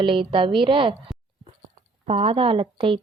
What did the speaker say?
தவிர. பாதாளத்தைத்.